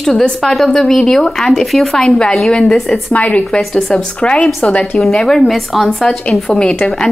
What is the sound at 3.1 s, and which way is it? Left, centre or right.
A woman's voice, left.